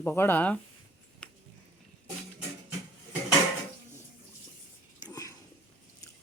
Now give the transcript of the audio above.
Pakora.